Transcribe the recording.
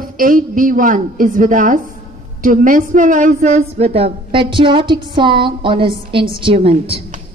8B1 is with us to mesmerize us with a patriotic song on his instrument.